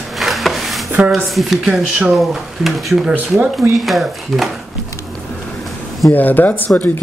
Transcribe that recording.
First, if you can show to YouTubers what we have here. Yeah, that's what we